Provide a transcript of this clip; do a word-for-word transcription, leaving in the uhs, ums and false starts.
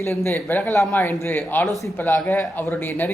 இருந்து விலகலாமா என்று ஆலோசிப்பதாக அவருடைய நெருங்கிய.